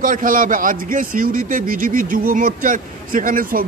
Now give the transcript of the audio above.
খেলা হবে। আজকে সিউড়িতে বিজেপি যুব মোর্চার সেখানে